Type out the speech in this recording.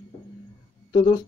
तो दोस्तों।